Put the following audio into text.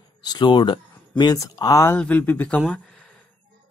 Slowed means all will be become a.